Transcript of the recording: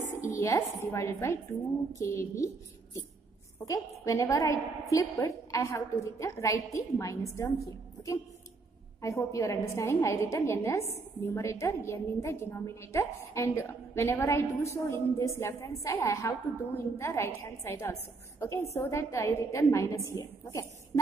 ES divided by 2 kBT. Okay, whenever I flip it, I have to write the minus term here. Okay, I hope you are understanding. I written N as numerator, N in the denominator, and whenever I do so in this left hand side, I have to do in the right hand side also. Okay, so that I written minus here. Okay.